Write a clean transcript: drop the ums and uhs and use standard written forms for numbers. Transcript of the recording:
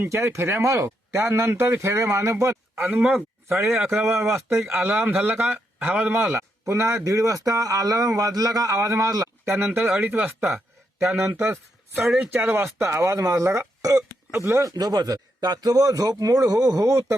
चार फेऱ्या मारो. त्यानंतर फेऱ्या मारणं बंद. आणि मग 11:30 वाजता एक अलार्म झाला का आवाज मारला. पुन्हा 1:30 वाजता अलार्म वाजला का आवाज मारला. त्यानंतर 2:30 वाजता, त्यानंतर 4:30 वाजता आवाज मारला का आपलं झोपायचं. रात्रभर झोपमोड हो हो.